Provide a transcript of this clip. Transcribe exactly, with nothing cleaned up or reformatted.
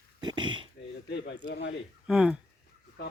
വെയിലത്തെ pipe പറഞ്ഞാലേ. ആ.